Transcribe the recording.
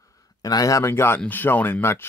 And I haven't gotten shown in much